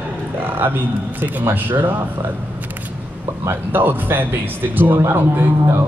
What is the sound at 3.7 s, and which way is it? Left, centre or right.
Speech, right.